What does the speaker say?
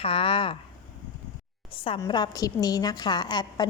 ค่ะ สำหรับคลิปนี้นะคะแอด